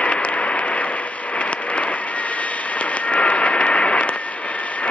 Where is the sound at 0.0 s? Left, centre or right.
Left.